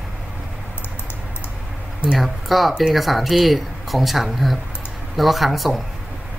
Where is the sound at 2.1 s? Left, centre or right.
Centre.